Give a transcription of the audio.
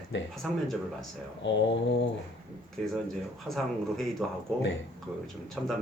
화상 면접을 봤어요. 그래서 이제 화상으로 회의도 하고 그 좀 첨단.